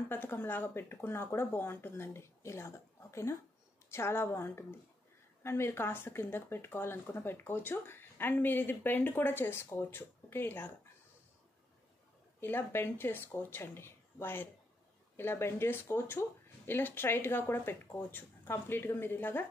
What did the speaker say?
పథకం లాగా పెట్టుకున్నా కూడా బాగుంటుందండి ఇలాగా. ఓకేనా, చాలా బాగుంటుంది. అండ్ మీరు కాస్త కిందకు పెట్టుకోవాలనుకున్న పెట్టుకోవచ్చు. అండ్ మీరు ఇది బెండ్ కూడా చేసుకోవచ్చు. ఓకే, ఇలాగా ఇలా బెండ్ చేసుకోవచ్చు అండి. వైర్ ఇలా బెండ్ చేసుకోవచ్చు, ఇలా స్ట్రైట్గా కూడా పెట్టుకోవచ్చు. కంప్లీట్గా మీరు ఇలాగా.